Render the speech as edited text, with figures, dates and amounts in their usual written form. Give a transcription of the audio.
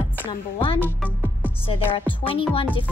That's number one. So there are 21 different